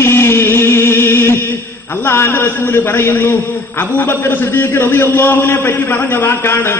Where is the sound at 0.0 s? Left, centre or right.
Left.